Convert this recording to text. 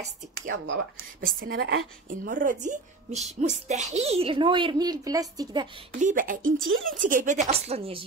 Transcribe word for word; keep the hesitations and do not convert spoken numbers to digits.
بلاستيك. يلا بقى، بس أنا بقى المرة دي مش مستحيل ان هو يرمي لي البلاستيك ده. ليه بقى؟ انت إيه اللي انت جايباه ده أصلا يا جي؟